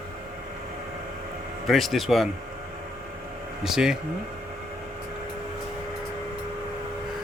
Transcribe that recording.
Press this one. You see?